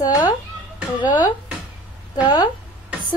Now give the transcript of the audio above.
स, र, क, स।